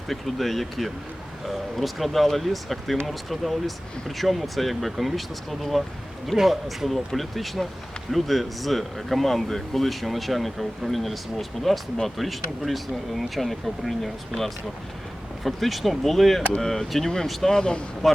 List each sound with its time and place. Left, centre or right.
0.1 s speech: centre
17.6 s speech: left
18.0 s speech: centre